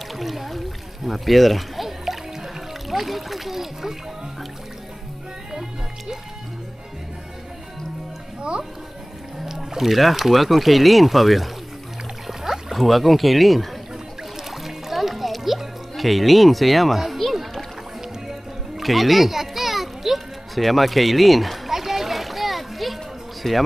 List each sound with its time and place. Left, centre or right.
0.1 s a sound: centre
2.9 s speech: centre
5.5 s speech: centre
8.4 s speech: right
9.4 s speech: centre
14.5 s music: centre
23.4 s speech: centre